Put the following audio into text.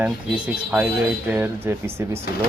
3658-এর যে পিসিবি ছিল।